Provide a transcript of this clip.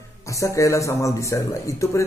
असा कैलास आम्हाला दिसायला इथपर्यंत.